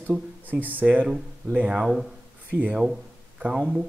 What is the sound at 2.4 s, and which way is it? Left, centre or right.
A man's voice, centre.